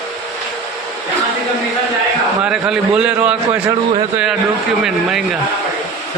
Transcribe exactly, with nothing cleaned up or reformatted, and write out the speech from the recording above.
મારે ખાલી બોલેરો આંકવા ચડવું છે તો આ ડોક્યુમેન્ટ માંગ્યા.